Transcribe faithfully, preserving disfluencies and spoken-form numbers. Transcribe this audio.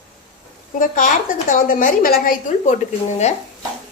உங்கள் காரத்துக்கு தகுந்த மாதிரி மிளகாய் தூள் போட்டுக்குங்க.